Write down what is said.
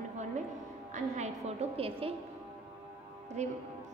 Phone में unhide photo कैसे।